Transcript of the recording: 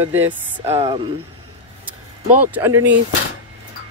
This mulch underneath.